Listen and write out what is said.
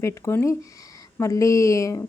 పెట్టుకొని మళ్ళీ.